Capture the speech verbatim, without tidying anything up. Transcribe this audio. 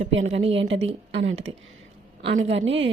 చెప్పి అనగానే ఏంటది అని అంటది. అనగానే.